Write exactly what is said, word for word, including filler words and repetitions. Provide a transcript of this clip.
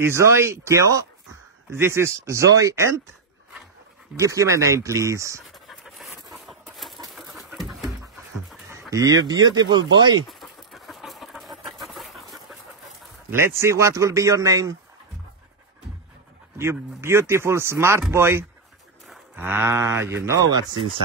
Η Zoe και ο. This is Zoe and give him a name, please. You beautiful boy. Let's see what will be your name. You beautiful smart boy. Ah, you know what's inside.